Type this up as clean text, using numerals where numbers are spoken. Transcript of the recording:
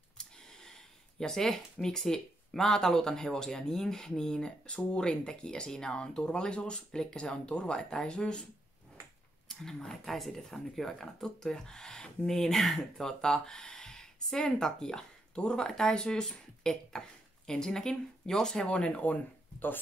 Ja se, miksi mä talutan hevosia niin suurin tekijä siinä on turvallisuus, eli se on turvaetäisyys. Nämä etäisyydet on nykyaikana tuttuja. Niin sen takia turvaetäisyys, että ensinnäkin, jos hevonen on tossa